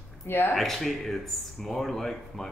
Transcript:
Yeah? Actually, it's more like my